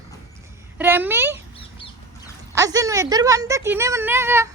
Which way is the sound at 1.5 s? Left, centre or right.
Centre.